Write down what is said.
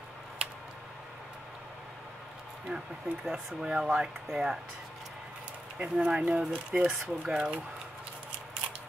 Yeah, I think that's the way I like that. And then I know that this will go.